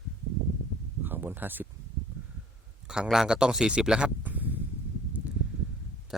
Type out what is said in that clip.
ข้างบน50ข้างล่างก็ต้อง40แล้วครับ